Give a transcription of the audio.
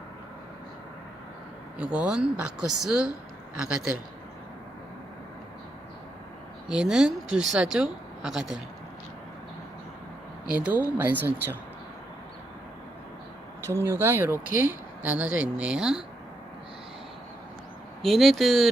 요건 마커스 아가들. 얘는 불사조 아가들. 얘도 만손초. 종류가 이렇게 나눠져 있네요. 얘네들.